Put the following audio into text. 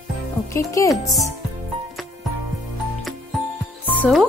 Okay kids. So